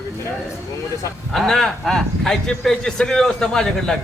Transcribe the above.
अण्णा, खायची प्यायची सगळी व्यवस्था माझ्याकडे लागेल.